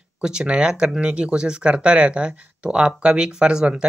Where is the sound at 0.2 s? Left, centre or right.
Centre.